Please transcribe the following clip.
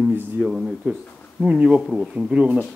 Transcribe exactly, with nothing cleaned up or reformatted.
Сделаны. То есть, ну, не вопрос. Он бревна.